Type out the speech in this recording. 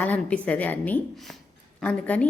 అనిపిస్తుంది అన్నీ. అందుకని.